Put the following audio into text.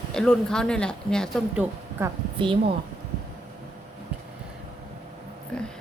รุ่นเขาเนี่ยแหละเนี่ยส้มจุกกับสีหมอก